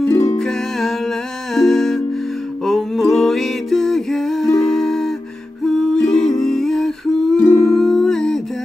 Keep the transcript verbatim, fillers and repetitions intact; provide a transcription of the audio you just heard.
から思い出が不意にあふれ出。